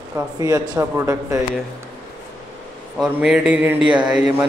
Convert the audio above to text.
काफ़ी अच्छा प्रोडक्ट है ये और मेड इन इंडिया है ये।